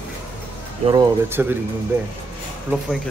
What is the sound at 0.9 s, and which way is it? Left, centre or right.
Speech, centre.